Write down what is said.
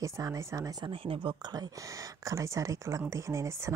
Chanai, chanai, chanai hinwi bo khlai, khlai charwi kwlangdi hinwi swnam.